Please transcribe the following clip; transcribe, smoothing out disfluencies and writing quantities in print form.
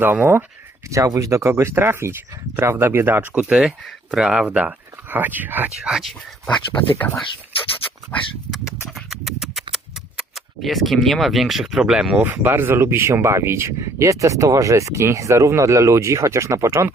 Domu? Chciałbyś do kogoś trafić. Prawda, biedaczku, ty? Prawda. Chodź, chodź, chodź. Patrz, patyka masz. Masz. Pieskiem nie ma większych problemów, bardzo lubi się bawić. Jest też towarzyski, zarówno dla ludzi, chociaż na początku